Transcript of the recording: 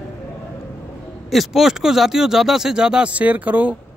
इस पोस्ट को साथियों ज़्यादा से ज़्यादा शेयर करो।